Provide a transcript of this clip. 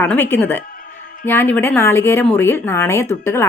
വെക്കുന്നത്. ഞാനിവിടെ നാളികേര മുറിയിൽ നാണയത്തുട്ടുകളാണ്.